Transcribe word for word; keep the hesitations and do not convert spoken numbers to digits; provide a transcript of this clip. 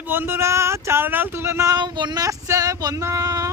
বন্ধুরা, চাল ডাল তুলে নাও, বন্যা আসছে, বন্যা।